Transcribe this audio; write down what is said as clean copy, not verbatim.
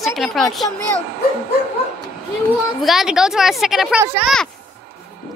Second approach. Some milk. We got to go to our second approach. Ah!